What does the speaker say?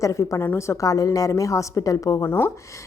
Therapy பண்ணணும். So காலையில் நேரமே ஹாஸ்பிட்டல் போகணும்.